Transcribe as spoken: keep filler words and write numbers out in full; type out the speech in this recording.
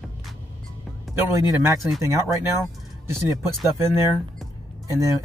Don't really need to max anything out right now. Just need to put stuff in there. And then